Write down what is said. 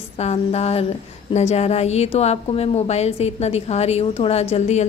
शानदार नज़ारा। ये तो आपको मैं मोबाइल से इतना दिखा रही हूँ, थोड़ा जल्दी।